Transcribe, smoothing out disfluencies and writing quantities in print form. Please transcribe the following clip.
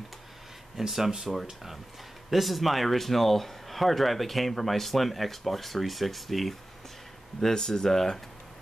In some sort. This is my original hard drive that came from my slim Xbox 360. This is a